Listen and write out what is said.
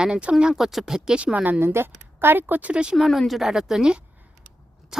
나는 청양고추 100개 심어놨는데 까리고추를 심어놓은 줄 알았더니.